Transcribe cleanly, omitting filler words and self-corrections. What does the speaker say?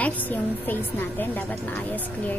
Next, yung face natin, dapat maayos, clear.